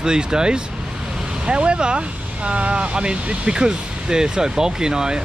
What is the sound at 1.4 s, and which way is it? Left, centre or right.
Speech, right.